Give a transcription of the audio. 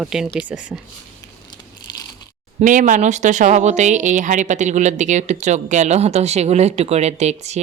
10 piece আছে। মেয়ে মানুষ তো স্বভাবতই এই হাঁড়ি পাতিলগুলোর দিকে একটু চোখ গেল, তো সেগুলো একটু করে দেখছি।